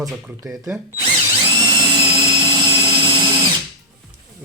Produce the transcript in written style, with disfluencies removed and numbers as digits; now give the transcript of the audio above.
Закрутити.